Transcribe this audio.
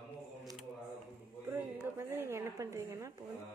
அப்புறம் இங்கே வந்து நீங்கள் என்ன பண்ணுறீங்கன்னா, இப்போ வந்து.